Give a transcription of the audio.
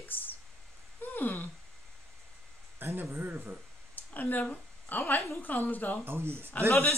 I never heard of her. I never. I like newcomers though. Oh yes. I know this.